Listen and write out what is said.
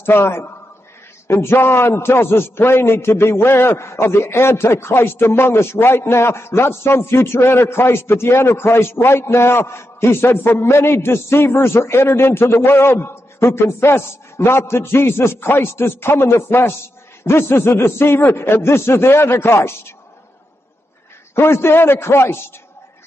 Time. And John tells us plainly to beware of the Antichrist among us right now. Not some future Antichrist, but the Antichrist right now. He said, for many deceivers are entered into the world who confess not that Jesus Christ has come in the flesh. This is the deceiver and this is the Antichrist. Who is the Antichrist?